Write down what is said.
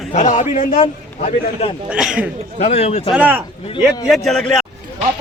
चला, अभिनंदन, अभिनंदन. चला, एक एक झलकल्या.